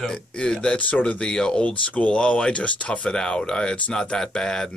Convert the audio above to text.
That's sort of the old school, oh, I just tough it out. It's not that bad.